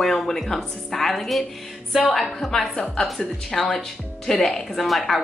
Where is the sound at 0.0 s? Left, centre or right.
Centre.